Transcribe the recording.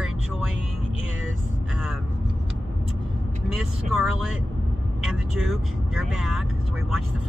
Enjoying is Miss Scarlet and the Duke. They're back. So we watched the